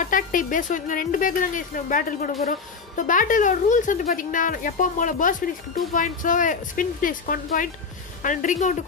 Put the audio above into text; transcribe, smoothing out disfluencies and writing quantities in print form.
Attack type base. இந்த ரெண்டு பேருக்கு தான் கைஸ் நம்ம பேட்டில் பண்ண போகிறோம். ஸோ பேட்டிலோட ரூல்ஸ் வந்து பார்த்தீங்கன்னா எப்போ போல first ஃபினிஷ்க்கு 2 points, spin ஃபினிஷ்க்கு 1 point and ring அவுட்டுக்கு.